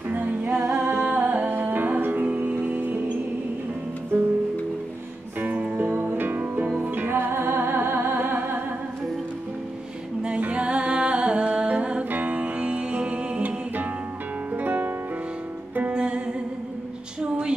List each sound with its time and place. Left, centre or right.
0.1 s music: right
0.6 s a capella: right
1.1 s music: right
2.2 s music: right
5.4 s music: right
7.2 s music: right
10.2 s music: right
14.5 s music: right
15.9 s music: right
17.2 s a sound: centre